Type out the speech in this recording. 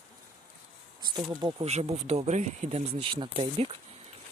З того боку вже був добрий, йдемо, значить, на той бік.